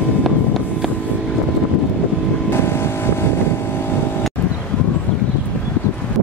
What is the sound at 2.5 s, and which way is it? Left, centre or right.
Vehicle, left.